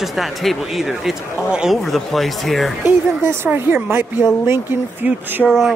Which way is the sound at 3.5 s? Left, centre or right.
Right.